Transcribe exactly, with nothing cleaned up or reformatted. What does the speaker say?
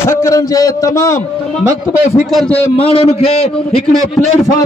سکرن جي تمام مڪتب فڪر جي ماڻهن کي هڪڙو پليٽ فارم۔